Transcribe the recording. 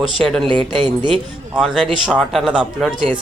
Post చేయడం late అయింది. Already short అన్నది అప్లోడ్ చేశాను.